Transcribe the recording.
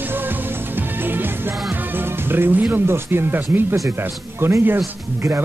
Reunieron 200.000 pesetas. Con ellas grabaron.